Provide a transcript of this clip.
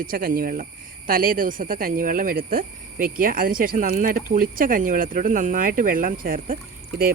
പുളിച്ച കഞ്ഞിവെള്ളം, തലേ ദിവസത്തെ കഞ്ഞിവെള്ളം എടുത്ത് വെക്കുക. അതിനുശേഷം നന്നായിട്ട് പുളിച്ച കഞ്ഞിവെള്ളത്തിലോട്ട് നന്നായിട്ട് വെള്ളം ചേർത്ത് ഇതേ.